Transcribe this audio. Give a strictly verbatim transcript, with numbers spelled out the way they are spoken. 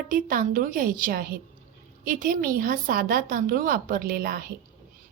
वाटी तांदूळ घ्यायचे आहेत. इथे मी हा साधा तांदूळ वापरलेला आहे.